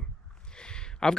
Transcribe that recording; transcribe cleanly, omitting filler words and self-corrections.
I've